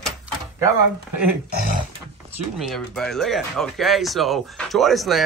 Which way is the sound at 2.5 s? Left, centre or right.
Centre.